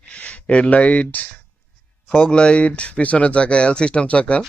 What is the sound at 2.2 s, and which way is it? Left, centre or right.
Speech, left.